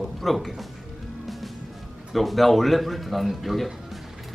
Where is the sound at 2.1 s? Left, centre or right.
Centre.